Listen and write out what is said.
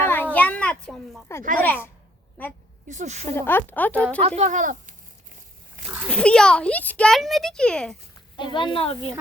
Tamam, yanına atıyorum ben. Hadi. Buraya. Yusuf şunu. At at at. At bakalım. Ya hiç gelmedi ki. E ben ne yapayım?